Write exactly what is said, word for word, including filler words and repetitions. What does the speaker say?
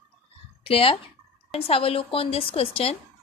Clear? Let's have a look on this question.